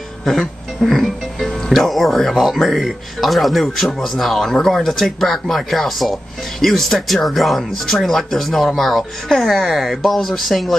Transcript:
Don't worry about me. I've got new troopers now, and we're going to take back my castle. You stick to your guns. Train like there's no tomorrow. Hey, Bowser saying like.